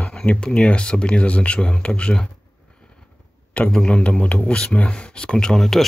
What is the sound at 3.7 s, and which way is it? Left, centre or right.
Speech, left.